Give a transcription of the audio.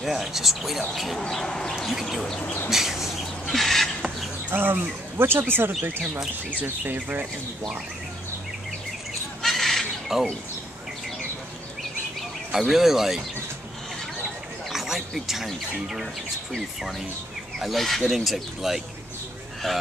Yeah, just wait up, kid. You can do it. Which episode of Big Time Rush is your favorite and why? Oh. I like Big Time Fever. It's pretty funny. I like getting to, like,